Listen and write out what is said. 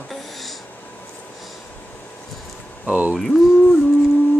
Oh, Lulu.